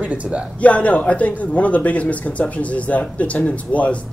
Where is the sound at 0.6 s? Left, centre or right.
Left.